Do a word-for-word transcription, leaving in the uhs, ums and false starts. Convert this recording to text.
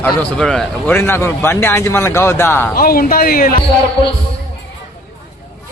అటు సూపర్. ఒరే, నాకు బండి ఆంచి మళ్ళీ కావద్దా? ఉంటుంది.